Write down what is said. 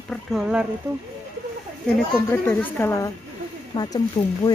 Per dolar itu ini komplit dari segala macam bumbu.